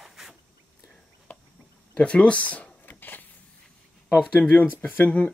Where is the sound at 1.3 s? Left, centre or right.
Left.